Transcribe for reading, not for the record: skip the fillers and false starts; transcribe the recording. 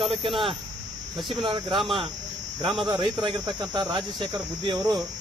ತಾಲೂಕಿನ ಮಸಬಿನಾಳ ಗ್ರಾಮದ ರೈತರಾಗಿರ್ತಕ್ಕಂಥ ರಾಜಶೇಖರ್ ಬುದ್ಧಿಯವರು.